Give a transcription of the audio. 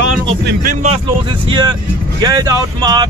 Schauen, ob im BIM was los ist hier. Geldautomat.